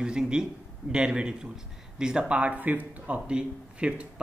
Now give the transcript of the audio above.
Using the derivative rules. This is the part fifth of the fifth.